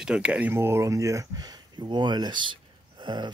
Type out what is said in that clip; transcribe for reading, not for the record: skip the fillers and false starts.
You don't get any more on your wireless.